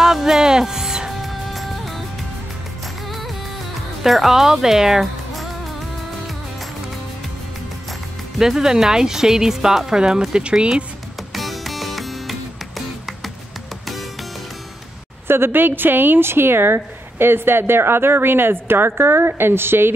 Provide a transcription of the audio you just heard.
Love this. They're all there. This is a nice shady spot for them with the trees. So the big change here is that their other arena is darker and shady.